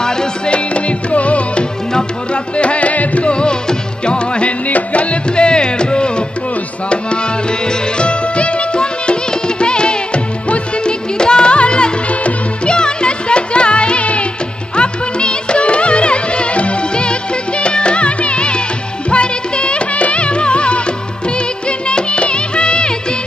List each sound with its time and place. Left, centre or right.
0.5 s music: left
7.6 s music: left
12.7 s music: left